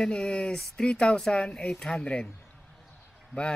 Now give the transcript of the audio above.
Is 3,800. Bye.